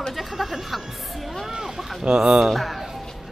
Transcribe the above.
人家看到很好笑，不好意思吧。